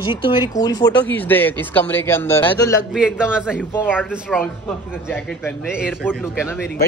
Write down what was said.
जी तू मेरी cool photo खींच दे इस कमरे के अंदर। मैं तो लग भी एकदम ऐसा hip hop artist रहा हूँ, जैकेट पहनने, एयरपोर्ट लुक है ना मेरी।